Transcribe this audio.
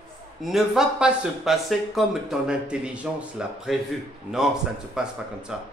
Ne va pas se passer comme ton intelligence l'a prévu. Non, ça ne se passe pas comme ça.